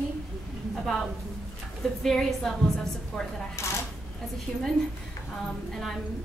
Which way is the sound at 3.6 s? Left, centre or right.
Left.